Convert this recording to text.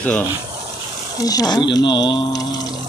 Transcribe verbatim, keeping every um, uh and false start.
Rồi. Cho nó.